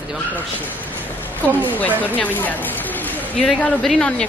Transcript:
Devo ancora uscire. Comunque, torniamo indietro. Il regalo per i nonni è